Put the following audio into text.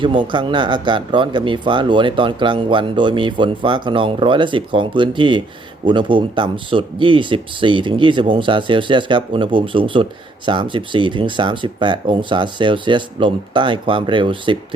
ชั่วโมงข้างหน้าอากาศร้อนกับมีฟ้าหลัวในตอนกลางวัน โดยมีฝนฟ้าคะนอง10%ของพื้นที่ อุณหภูมิต่ำสุด 24-26 องศาเซลเซียสครับ อุณหภูมิสูงสุด 34-38 องศาเซลเซียส ลมใต้ความเร็ว